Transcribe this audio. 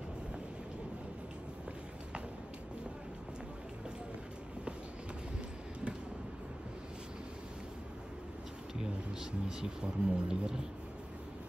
Jadi harus ngisi formulir.